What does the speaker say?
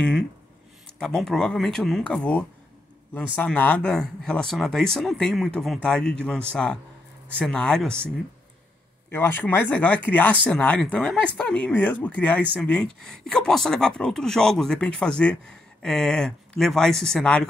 Tá bom? Provavelmente eu nunca vou lançar nada relacionado a isso. Eu não tenho muita vontade de lançar cenário assim. Eu acho que o mais legal é criar cenário, então é mais para mim mesmo criar esse ambiente e que eu possa levar para outros jogos. De repente levar esse cenário.